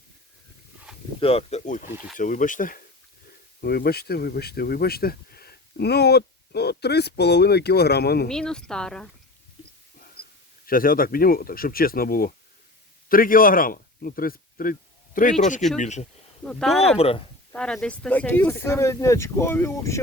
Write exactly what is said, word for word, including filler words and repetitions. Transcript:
Так, так, ой, крутиться, вибачте. Вибачте, вибачте, вибачте. Ну от, ну, три з половиною кілограма. Ну. Мінус тара. Зараз я отак підніму, так, щоб чесно було. три кілограма. Ну, три, три, три Три чуть-чуть. трошки Більше. Ну, тара, Добре. тара десь Такі сто сімдесят грам. Середнячкові, в общем.